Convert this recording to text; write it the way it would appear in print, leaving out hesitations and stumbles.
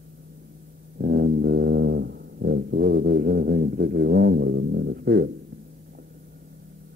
And as to whether there's anything particularly wrong with them in the spirit.